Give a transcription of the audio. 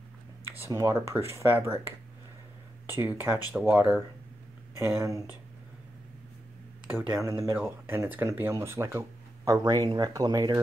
Some waterproof fabric to catch the water and go down in the middle, and it's going to be almost like a rain reclamator.